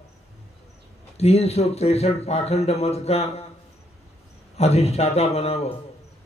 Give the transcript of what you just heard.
363 पाखंड मत का अधिष्ठाता बना वो।